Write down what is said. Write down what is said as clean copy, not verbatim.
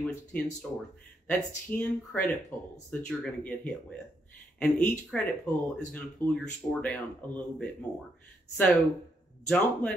Went to 10 stores. That's 10 credit pulls that you're going to get hit with. And each credit pull is going to pull your score down a little bit more. So don't let